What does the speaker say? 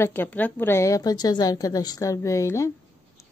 Yaprak yaprak buraya yapacağız arkadaşlar böyle.